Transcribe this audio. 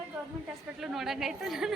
Government hospital ನೋಡಂಗಾಯ್ತು ನಾನು.